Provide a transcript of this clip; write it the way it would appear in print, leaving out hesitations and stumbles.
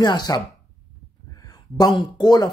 Ne ye a saabu? Bankoo la.